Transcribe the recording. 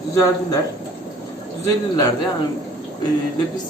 Düzeldiler. Düzelirler de yani. Lepis.